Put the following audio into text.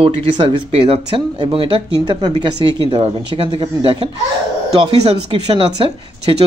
OTT service পেয়ে যাচ্ছেন এবং এটা কিনতে আপনার বিকাশ থেকে কিনতে পারবেন। সেখান থেকে আপনি দেখেন টফি সাবস্ক্রিপশন আছে।